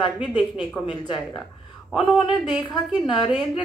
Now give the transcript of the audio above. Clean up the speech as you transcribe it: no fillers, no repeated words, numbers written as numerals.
भी देखने को मिल जाएगा। उन्होंने देखा कि नरेंद्र।